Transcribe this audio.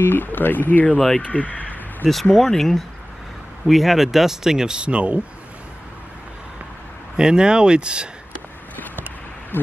Right here, like this morning, we had a dusting of snow, and now it's